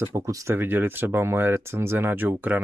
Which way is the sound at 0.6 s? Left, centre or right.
Right.